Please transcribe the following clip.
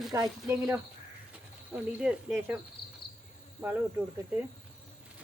ഇത് കായ്ച്ചിട്ടില്ലെങ്കിലോ? അതുകൊണ്ട് ഇത് ലേശം വളം ഇട്ട് കൊടുത്തിട്ട്.